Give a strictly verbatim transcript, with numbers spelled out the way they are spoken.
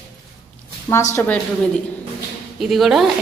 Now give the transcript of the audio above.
Master bedroom ఇది. ఇది కూడా.